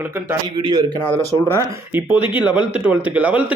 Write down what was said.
தனி வீடியோ இருக்குது, நான் அதில் சொல்கிறேன். இப்போதைக்கு 11th 12த்துக்கு 11th.